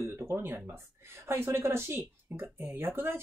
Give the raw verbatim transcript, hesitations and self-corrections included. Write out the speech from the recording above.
ところになります。はい、それから C、えー、薬剤師。